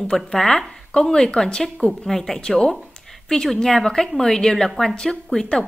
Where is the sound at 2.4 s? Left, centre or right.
Centre.